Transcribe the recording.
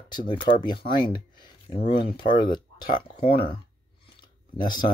To the car behind and ruined part of the top corner. Vanessa.